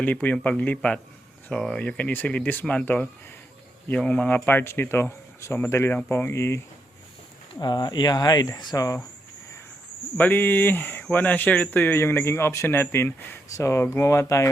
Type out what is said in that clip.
Po yung paglipat. So you can easily dismantle yung mga parts nito. So madali lang pong i-hide. So bali, wanna share ito yung naging option natin. So gumawa tayo.